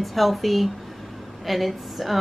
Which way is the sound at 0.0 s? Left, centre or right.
Centre.